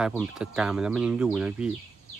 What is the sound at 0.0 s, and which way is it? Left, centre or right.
Speech, centre.